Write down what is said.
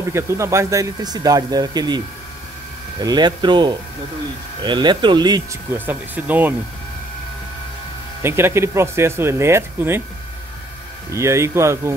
Que é tudo na base da eletricidade, né? Aquele eletrolítico, esse nome. Tem que ter aquele processo elétrico, né? E aí com